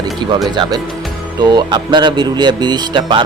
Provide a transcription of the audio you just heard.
কিভাবে যাবেন। তো আপনারা বিরুলিয়া ব্রিজটা পার